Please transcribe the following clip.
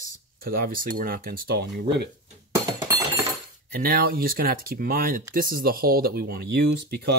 Because obviously we're not going to install a new rivet. And now you're just going to have to keep in mind that this is the hole that we want to use because